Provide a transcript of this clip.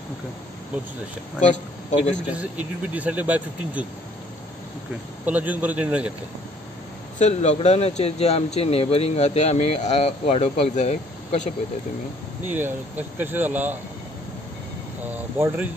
Okay. Monsoon session. 1st August. It will be decided by 15 June. Okay. 15 जून पर्यंत निर्णय घेतले. Sir, लॉकडावनाचे जे आमचे neighbouring आहा ते आमी वाडोवपाक जाय, कशें पळयता तुमी? न्ही, कशें जाला, बॉर्डरी.